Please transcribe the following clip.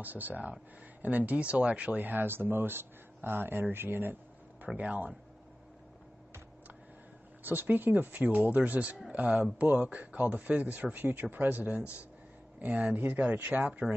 Out. And then diesel actually has the most energy in it per gallon. So speaking of fuel, there's this book called The Physics for Future Presidents, and he's got a chapter.